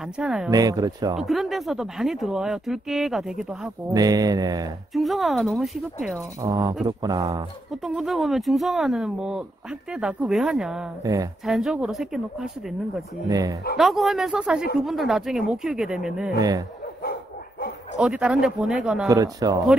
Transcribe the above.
많잖아요. 네, 그렇죠. 또 그런 데서도 많이 들어와요. 들깨가 되기도 하고. 네, 네. 중성화가 너무 시급해요. 아, 그렇구나. 보통 분들 보면 중성화는 뭐 학대다. 그거 왜 하냐. 네. 자연적으로 새끼 놓고 할 수도 있는 거지. 네. 라고 하면서 사실 그분들 나중에 못 키우게 되면은 네. 어디 다른 데 보내거나 그렇죠.